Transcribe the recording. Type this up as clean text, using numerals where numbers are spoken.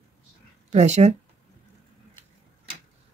pressure.